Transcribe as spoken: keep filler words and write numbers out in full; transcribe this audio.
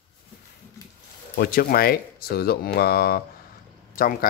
Một chiếc máy sử dụng uh, trong cái.